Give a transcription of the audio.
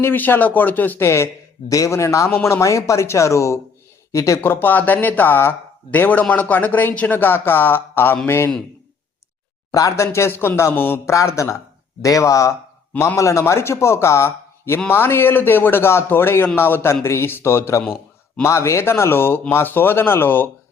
విషయాల్లో కూడా చూస్తే దేవుని నామమును మహిమపరిచారు. ఇటు కృపా ధన్యత దేవుడు మనకు అనుగ్రహించునుగాక. ఆమేన్. ప్రార్థన చేసుకుందాము. ప్రార్థన. దేవా, మమ్మలను మరిచిపోక ఇమ్మానుయేలు దేవుడుగా తోడై ఉన్నావు తండ్రి, స్తోత్రము. మా వేదనలో, మా శోధనలో.